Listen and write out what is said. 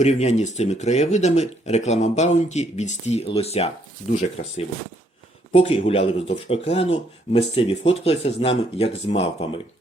Порівнянні з цими краєвидами реклама Баунті – відстій лося. Дуже красиво. Поки гуляли вздовж океану, місцеві фоткалися з нами, як з мавпами.